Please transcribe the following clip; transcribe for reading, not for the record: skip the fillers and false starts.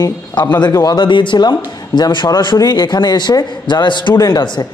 আপনাদেরকে ওয়াদা দিয়েছিলাম যে আমি সরাসরি এখানে এসে যারা স্টুডেন্ট আছে।